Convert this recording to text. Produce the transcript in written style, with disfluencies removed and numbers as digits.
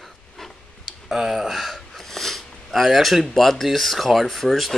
I actually bought this card first.